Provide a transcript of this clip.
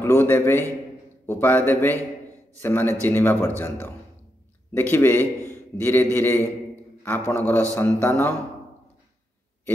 Clue ଦେବେ, ଉପାୟ ଦେବେ, ସେମାନେ ଚିହ୍ନିବା ପର୍ଯ୍ୟନ୍ତ। ଦେଖିବେ ଧୀରେ ଧୀରେ ଆପଣଙ୍କର ସନ୍ତାନ।